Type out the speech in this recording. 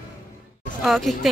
Ó, o que que tem?